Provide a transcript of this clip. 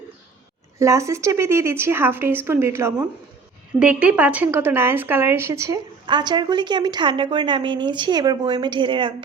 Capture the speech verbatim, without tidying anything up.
Last স্টেপে দিয়ে দিচ্ছি হাফ টি স্পুন বিট লবণ। দেখতেই পাচ্ছেন কত নাইস কালার এসেছে। আচারগুলিকে আমি ঠান্ডা করে নামিয়ে নিয়েছি, এবার বয়েমে ঢেলে রাখবো।